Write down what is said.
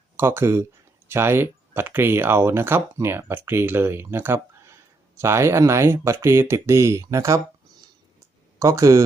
ก็คือใช้บัตรกรีเอานะครับเนี่ยบัตรกรีเลยนะครับ สายอันไหนบัตรกรีติดดีนะครับ ก็คือ